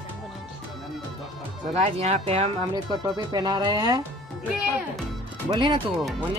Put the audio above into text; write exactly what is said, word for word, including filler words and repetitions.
तो गाइस यहाँ पे हम अमृत को टोपी पहना रहे हैं। बोले ना तो।